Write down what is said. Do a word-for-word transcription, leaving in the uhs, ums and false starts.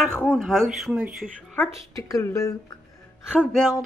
Gewoon huismusjes, hartstikke leuk, geweldig.